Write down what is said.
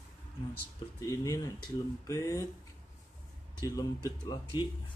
Nah, seperti ini nek dilempit, dilempit lagi.